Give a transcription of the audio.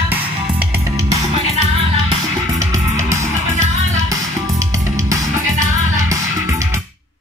Mengenalan.